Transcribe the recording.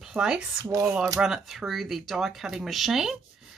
place while I run it through the die cutting machine.